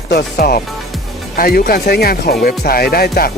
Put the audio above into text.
ตรวจสอบ อายุการใช้งานของเว็บไซต์ได้จาก